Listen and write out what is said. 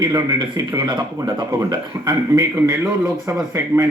2 సీట్లు కూడా. తప్పకుండా తప్పకుండా. మీకు నెల్లూరు లోక్సభ సెగ్మెంట్.